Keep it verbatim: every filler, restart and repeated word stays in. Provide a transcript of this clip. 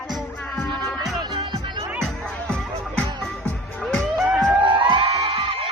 ค่ะ